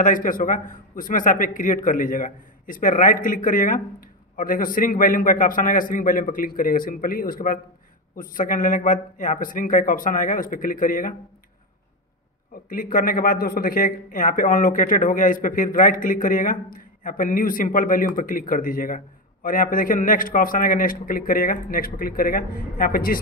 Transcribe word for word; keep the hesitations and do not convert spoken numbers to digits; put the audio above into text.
Space होगा उसमें से आप एक क्रिएट कर लीजिएगा। इस पर राइट क्लिक करिएगा और देखो श्रिंक वॉल्यूम का एक ऑप्शन आएगा, श्रिंक वॉल्यूम पर क्लिक करिएगा सिंपली। उसके बाद कुछ सेकंड लेने के बाद यहाँ पे श्रिंक का एक ऑप्शन आएगा, उस पर क्लिक करिएगा। और क्लिक करने के बाद दोस्तों देखिए यहाँ पे अनलोकेटेड हो गया, इस पर फिर राइट क्लिक करिएगा, यहाँ पे new simple volume पर क्लिक कर दीजिएगा। और यहाँ पे देखिए नेक्स्ट का ऑप्शन आएगा, नेक्स्ट पर क्लिक करिएगा, नेक्स्ट पर क्लिक करिएगा। यहाँ पे जिस